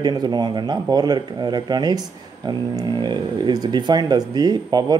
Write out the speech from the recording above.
என்ன சொல்லுவாங்கன்னா, power electronics is defined as the power.